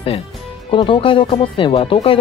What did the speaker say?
せん。この東海道貨物線は東海道